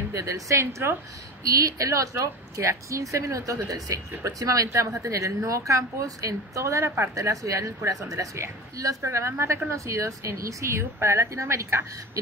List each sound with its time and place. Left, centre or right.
0.1 s a woman's voice: right
1.5 s a woman's voice: right